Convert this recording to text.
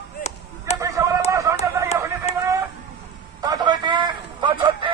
ये पीछे वाला लास्ट हो जाता है, ये फिनिशिंग है। 5 35, 5 36।